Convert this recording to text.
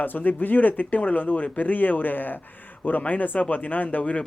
So வந்து விஜயோட திட்டமிடல் வந்து ஒரு பெரிய ஒரு மைனஸாக பார்த்தீங்கன்னா இந்த உயிர்.